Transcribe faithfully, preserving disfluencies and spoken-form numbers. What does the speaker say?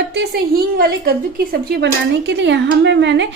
पत्ते से हींग वाले कद्दू की सब्जी बनाने के लिए यहाँ में मैंने।